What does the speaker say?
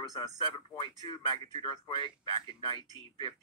Was a 7.2 magnitude earthquake back in 1950.